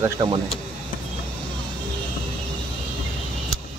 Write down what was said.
Customer है।